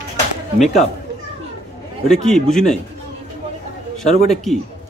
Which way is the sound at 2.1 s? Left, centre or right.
Centre.